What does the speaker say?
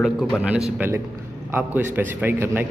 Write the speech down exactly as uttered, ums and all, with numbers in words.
Product को बनाने से पहले आपको स्पेसिफाई करना है।